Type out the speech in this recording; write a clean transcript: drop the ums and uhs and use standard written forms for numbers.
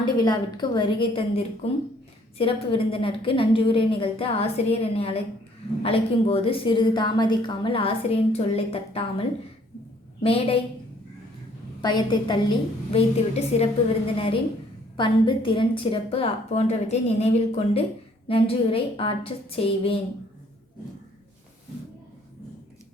ஆண்டு விழாவிற்கு வருகை தந்திருக்கும் சிறப்பு விருந்தினருக்கு நன்றியுரை நிகழ்த்த ஆசிரியர் என்னை அழைக்கும்போது சிறிது தாமதிக்காமல், ஆசிரியரின் சொல்லை தட்டாமல், மேடை பயத்தை தள்ளி வைத்துவிட்டு சிறப்பு விருந்தினரின் பண்பு, திறன், சிறப்பு போன்றவற்றை நினைவில் கொண்டு நன்றியுரை ஆற்றச் செய்வேன்.